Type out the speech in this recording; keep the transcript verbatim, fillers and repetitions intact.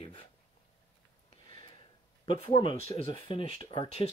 But foremost, as a finished artistic